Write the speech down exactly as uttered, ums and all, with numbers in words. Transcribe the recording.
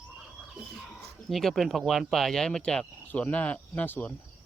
นี่ก็เป็นผักหวานป่าย้ายมาจากสวนหน้าหน้าสวน